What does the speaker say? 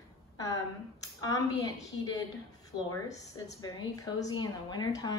Ambient heated floors. It's very cozy in the wintertime.